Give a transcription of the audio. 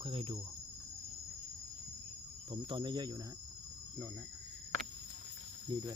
ค่อยๆดู ผมตอนไม่เยอะอยู่นะฮะ โน่นนะ นี่ด้วย